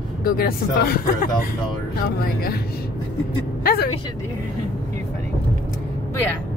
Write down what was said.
Go get us some foam. Sell it for $1,000. Oh my gosh. That's what we should do. You're funny. But yeah.